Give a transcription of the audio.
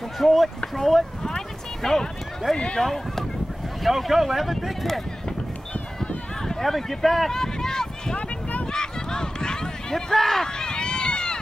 Control it, control it. Go. There you go. Go, go, Evan, big kick. Evan, get back. Get back!